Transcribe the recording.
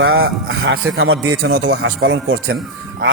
হাঁসের খামার দিয়েছেন অথবা হাঁস পালন করছেন।